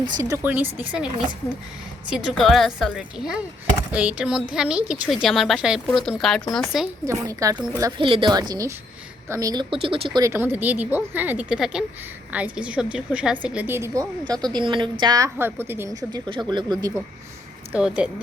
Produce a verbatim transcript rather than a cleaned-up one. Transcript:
ছিদ্র করে নিয়েছি, দেখছেন এটা নিচে কিন্তু ছিদ্র করা আছে অলরেডি। হ্যাঁ, তো এটার মধ্যে আমি কিছু যে আমার বাসায় পুরাতন কার্টুন আছে, যেমন এই কার্টুনগুলো ফেলে দেওয়ার জিনিস, তো আমি এগুলো কুচি কুচি করে এটার মধ্যে দিয়ে দিব। হ্যাঁ, দেখতে থাকেন। আর কিছু সবজির খোসা আছে, এগুলো দিয়ে দিব। যতদিন মানে যা হয় প্রতিদিন সবজির খোসাগুলো এগুলো দিব। তো।